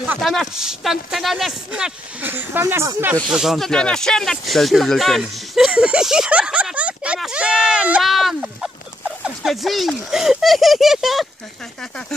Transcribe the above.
Je te présente Pierre, tel que je le connais. Ta machine, man! Qu'est-ce que dis?